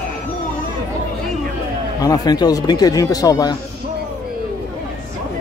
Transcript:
Lá na frente é os brinquedinhos, o pessoal vai, ó.